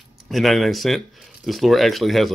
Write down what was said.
And 99 cents. This lure actually has a